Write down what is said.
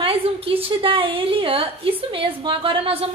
Mais um kit da Elian, isso mesmo, agora nós vamos